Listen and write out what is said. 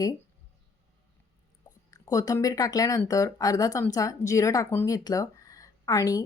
कोथिंबीर टाकल्यानंतर अर्धा चमचा जिरं टाकून घेतलं आणि.